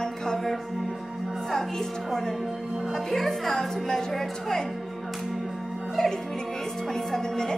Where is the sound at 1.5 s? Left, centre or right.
Centre.